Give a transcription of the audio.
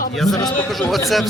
Я зараз покажу. Оце.